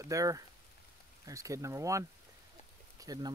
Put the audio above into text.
There's kid number one. Kid number